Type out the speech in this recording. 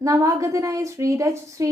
നവാഗതനായ ശ്രീരാജ്.